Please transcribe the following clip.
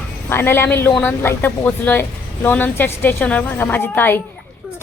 Finally आम्ही लोणंदला इथं पोहोचलो आहे. लोणंदच्या स्टेशनवर बघा माझी ताई.